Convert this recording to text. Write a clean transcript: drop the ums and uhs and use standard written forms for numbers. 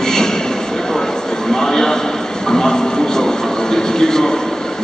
Maja, gmach Muzeum Mazowieckiego.